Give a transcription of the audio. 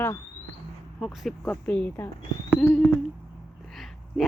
60 กว่าปี๋เจ้า เนี่ย